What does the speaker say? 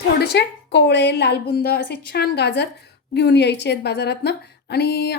थोडेसे कोवळे लालबुंद असे छान गाजर घेऊन यायचे आहेत बाजारातनं. आणि.